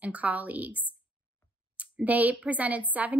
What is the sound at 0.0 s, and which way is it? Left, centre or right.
Speech, right.